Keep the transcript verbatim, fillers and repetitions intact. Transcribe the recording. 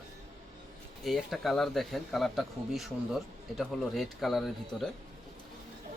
এই একটা কালার দেখেন, কালারটা খুবই সুন্দর। এটা হলো রেড কালারের ভিতরে।